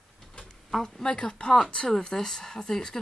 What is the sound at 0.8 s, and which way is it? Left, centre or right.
Speech, centre.